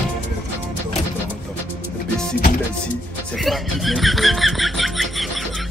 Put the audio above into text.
Imbécile là ici, c'est femme qui vient de.